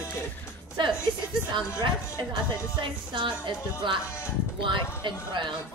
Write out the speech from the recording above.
So this is the sundress, as I said, the same style as the black, white and brown.